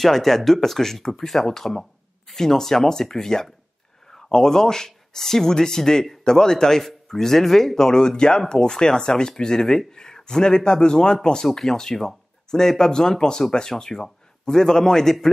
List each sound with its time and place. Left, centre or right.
0.0 s speech: centre